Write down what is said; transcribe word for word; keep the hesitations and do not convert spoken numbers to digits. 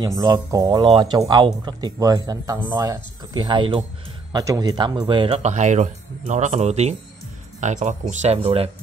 Dòng loa cổ, loa châu Âu rất tuyệt vời, đánh tăng noise cực kỳ hay luôn. Nói chung thì tám mươi vê rất là hay rồi, nó rất là nổi tiếng. Đấy, các bác cùng xem đồ đẹp.